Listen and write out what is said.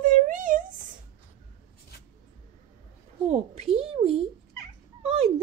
There is. Poor Pee-wee. I